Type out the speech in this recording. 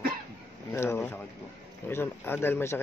Yung isa may sakit po. Yung isa, dahil may sakit.